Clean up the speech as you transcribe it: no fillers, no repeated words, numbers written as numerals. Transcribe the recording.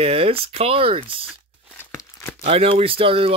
Is cards. I know we started